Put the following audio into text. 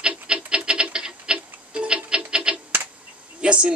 Yes,